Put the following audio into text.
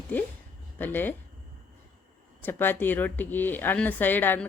ಐತಿ ಪಲ್ಯ. ಚಪಾತಿ, ರೊಟ್ಟಿಗೆ, ಅನ್ನ ಸೈಡ್ ಅನ್ನ.